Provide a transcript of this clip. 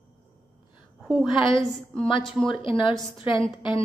who has much more inner strength and